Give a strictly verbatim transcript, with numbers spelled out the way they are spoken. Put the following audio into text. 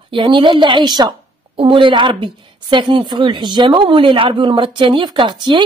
يعني لاله عيشه ومولاي العربي ساكنين في rue الحجامة، ومولاي العربي والمرأة الثانية في quartier.